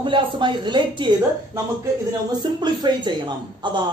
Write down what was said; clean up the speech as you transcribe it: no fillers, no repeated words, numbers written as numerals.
ഫോർമുലാസുമായി relate ചെയ്ത് നമുക്ക് ഇതിനെ ഒന്ന് സിംപ്ലിഫൈ ചെയ്യണം. അതാണ്.